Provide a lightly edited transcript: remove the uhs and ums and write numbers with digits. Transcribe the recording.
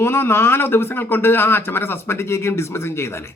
3-4 ദിവസങ്ങൾ കൊണ്ട് ആ അച്ഛന്മാരെ സസ്പെൻഡ് ചെയ്യുകയും ഡിസ്മിസും ചെയ്താലേ.